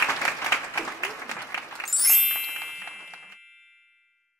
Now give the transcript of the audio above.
(no speech)